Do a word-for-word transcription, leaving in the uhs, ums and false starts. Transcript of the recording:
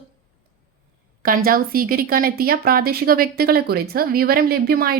കഞ്ചാവ് സ്വീകരിക്കാനെത്തിയ പ്രാദേശിക വ്യക്തികളെക്കുറിച്ച് വിവരം ലഭ്യമായ.